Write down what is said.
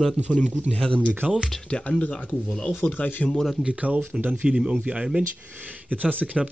Von dem guten Herren gekauft. Der andere Akku wurde auch vor 3, 4 Monaten gekauft und dann fiel ihm irgendwie ein: Mensch, jetzt hast du knapp